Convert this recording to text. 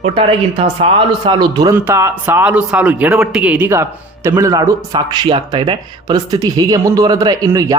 ಒಟ್ಟಾರೆಯಾಗಿ ಇಂತಹ ಸಾಲು ಸಾಲು ದುರಂತ, ಸಾಲು ಸಾಲು ಎಡವಟ್ಟಿಗೆ ಇದೀಗ ತಮಿಳುನಾಡು ಸಾಕ್ಷಿಯಾಗ್ತಾ ಇದೆ. ಪರಿಸ್ಥಿತಿ ಹೀಗೆ ಮುಂದುವರೆದ್ರೆ ಇನ್ನು.